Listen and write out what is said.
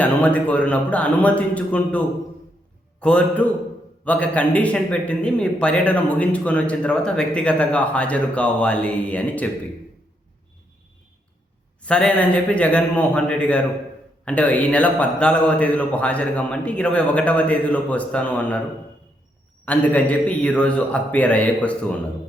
అనుమతి కోరినప్పుడు అనుమతించుకుంటూ కోర్టు ఒక కండిషన్ పెట్టింది, మీ పర్యటన ముగించుకొని వచ్చిన తర్వాత వ్యక్తిగతంగా హాజరు కావాలి అని చెప్పి. సరేనని చెప్పి జగన్మోహన్ రెడ్డి గారు అంటే ఈ నెల 14వ తేదీలోపు హాజరు కమ్మంటే 21వ తేదీలోపు వస్తాను అన్నారు. అందుకని చెప్పి ఈరోజు అప్పేర్ అయ్యేకి వస్తూ ఉన్నారు.